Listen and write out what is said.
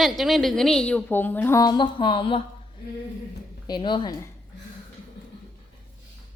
นั่นจังได้ดึงอันนี้อยู่ ผมมันหอมบ่ หอมบ่ เห็นบ่หั่นน่ะ.